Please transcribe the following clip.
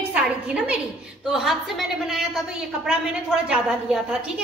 साड़ी थी ना मेरी, तो हाथ से मैंने बनाया था, तो ये कपड़ा मैंने थोड़ा ज्यादा लिया था, ठीक है।